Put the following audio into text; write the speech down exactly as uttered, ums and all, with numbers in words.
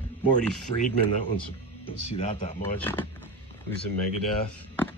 Marty Friedman, that one's, don't see that that much. He was in Megadeth.